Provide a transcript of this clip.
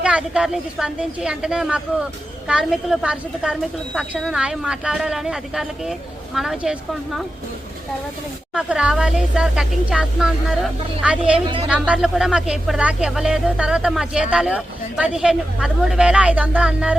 అధికారులు ఇది స్పందించి వెంటనే మాకు కార్మికులు, పారిశుద్ధ కార్మికుల పక్షాన న్యాయం మాట్లాడాలని అధికారులకి మనవి చేసుకుంటున్నాం. తర్వాత మాకు రావాలి సార్, కటింగ్ చేస్తున్నాం అంటున్నారు. అది ఏమి నంబర్లు కూడా మాకు ఇప్పుడు దాకా ఇవ్వలేదు. తర్వాత మా జీతాలు 13,500 అన్నారు.